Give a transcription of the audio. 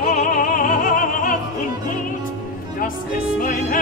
Und Mut, dass es mein